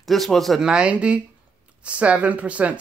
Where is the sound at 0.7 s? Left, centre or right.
Centre.